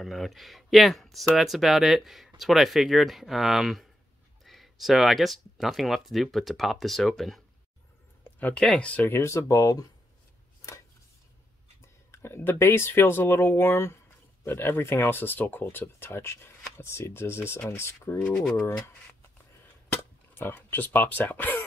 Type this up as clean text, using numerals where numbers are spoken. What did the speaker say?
Mode. Yeah, so that's about it. That's what I figured. So I guess nothing left to do but to pop this open. Okay, so here's the bulb. The base feels a little warm, but everything else is still cool to the touch. Let's see, does this unscrew or... Oh, it just pops out.